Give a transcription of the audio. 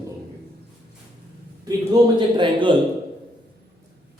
Trigno म्हणजे triangle.